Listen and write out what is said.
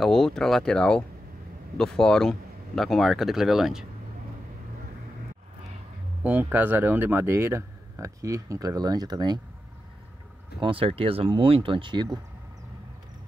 A outra lateral do Fórum da comarca de Clevelândia. Um casarão de madeira aqui em Clevelândia também. Com certeza muito antigo.